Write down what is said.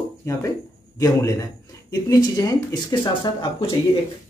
यहाँ पे गेहूं लेना है। इतनी चीजें हैं। इसके साथ साथ आपको चाहिए एक